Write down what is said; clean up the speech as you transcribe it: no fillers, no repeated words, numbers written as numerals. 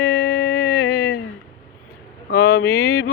আমি।